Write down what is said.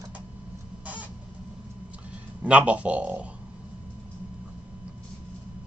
Number 4.